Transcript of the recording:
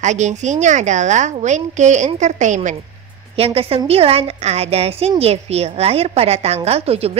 Agensinya adalah 1K Entertainment. Yang kesembilan ada Shin Jevi, lahir pada tanggal 17